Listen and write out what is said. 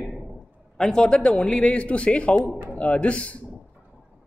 And for that, the only way is to say how this